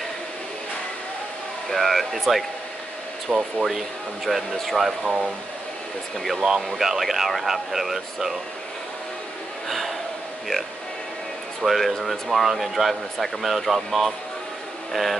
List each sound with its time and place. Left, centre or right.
1.7 s speech: centre
3.3 s speech: centre
3.6 s speech: centre
5.0 s speech: right
6.1 s speech: centre
6.4 s speech: centre
6.8 s speech: centre
9.7 s a sound: centre
11.6 s speech: centre